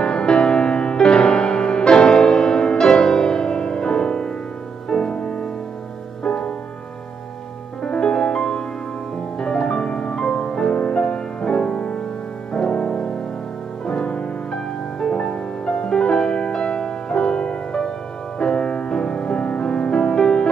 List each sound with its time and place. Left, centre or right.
0.0 s music: left
6.2 s music: left
8.0 s music: left